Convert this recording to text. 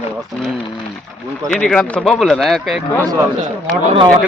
ఏంటి ఇక్కడ అంత సబాబులేనా ఎక్కువ?